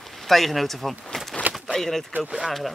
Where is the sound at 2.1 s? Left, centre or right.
Right.